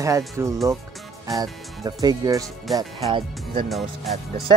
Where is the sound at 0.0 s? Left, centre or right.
Centre.